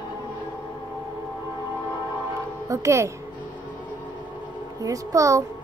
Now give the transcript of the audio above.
Okay. Here's Poe.